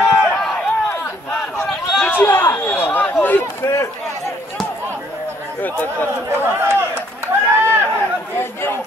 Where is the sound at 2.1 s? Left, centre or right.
Left.